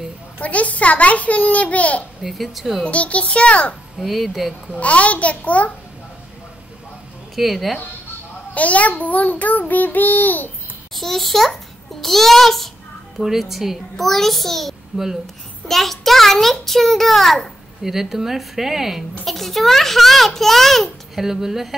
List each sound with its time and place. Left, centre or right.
0.4 s a child's voice: left
2.2 s a child's voice: centre
2.8 s a child's voice: left
4.0 s a child's voice: centre
4.7 s a child's voice: left
7.3 s a child's voice: centre
8.5 s child singing: left
11.0 s a child's voice: centre